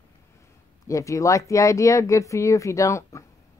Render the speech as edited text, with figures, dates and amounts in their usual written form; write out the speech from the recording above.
If you like the idea, good for you. If you don't,